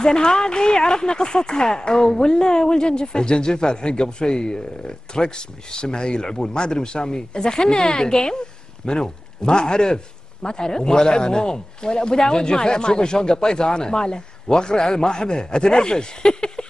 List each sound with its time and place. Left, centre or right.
0.0 s speech: left